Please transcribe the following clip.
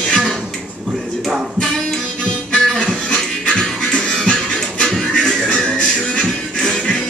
Crazy about.